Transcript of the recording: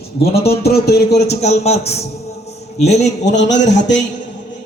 গণতন্ত্র তৈরি করেছে কার্ল মার্কস, লেনিন, ওনাদের হাতেই।